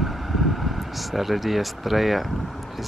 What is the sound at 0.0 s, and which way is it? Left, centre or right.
Vehicle, centre.